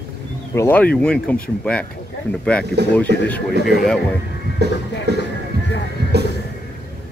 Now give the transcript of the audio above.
But a lot of your wind comes from the back. It blows you this way, here that way.